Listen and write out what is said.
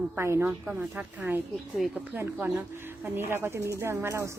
ไปเนาะก็มาทักทายพูดคุยกับเพื่อนก่อนเนาะวันนี้เราก็จะมีเรื่องมาเล่าสู่